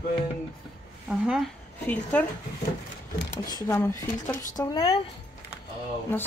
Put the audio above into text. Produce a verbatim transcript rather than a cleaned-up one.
Ага, фильтр. Вот сюда мы фильтр вставляем. У нас.